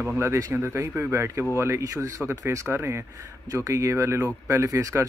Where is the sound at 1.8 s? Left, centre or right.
Right.